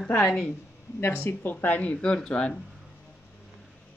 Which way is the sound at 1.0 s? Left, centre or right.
Left.